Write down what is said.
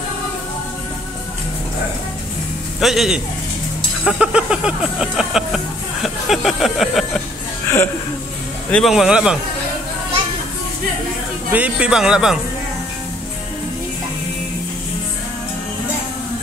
Ini, Bang, Bang, lap, Bang. Pipi, Bang, lap, Bang.